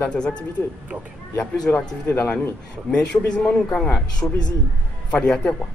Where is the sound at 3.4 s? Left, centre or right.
Centre.